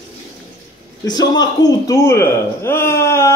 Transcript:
Isso é uma cultura. Ah!